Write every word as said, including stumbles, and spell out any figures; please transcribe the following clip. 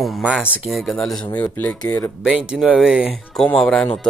Más aquí en el canal de su amigo Plecker veintinueve. Como habrán notado,